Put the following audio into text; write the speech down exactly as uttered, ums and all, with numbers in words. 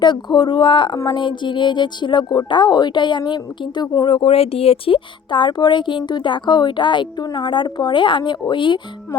ঘরোয়া মানে জিরে যে ছিল গোটা, ওইটাই আমি কিন্তু গুঁড়ো করে দিয়েছি। তারপরে কিন্তু দেখো ওইটা একটু নাড়ার পরে আমি ওই।